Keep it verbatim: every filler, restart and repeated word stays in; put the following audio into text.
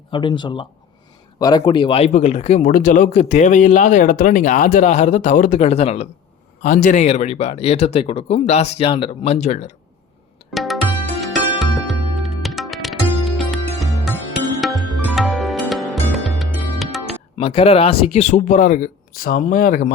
அப்படின்னு சொல்லலாம். வரக்கூடிய வாய்ப்புகள் இருக்குது. முடிஞ்ச அளவுக்கு தேவையில்லாத இடத்துல நீங்கள் ஆஜராகிறத தவிர்த்துக்கிறது நல்லது. ஆஞ்சநேயர் வழிபாடு ஏற்றத்தை கொடுக்கும். ராசியா நிறம் மஞ்சள் நிறம். மகர ராசிக்கு சூப்பராக இருக்குது, செம்மையாக இருக்குது.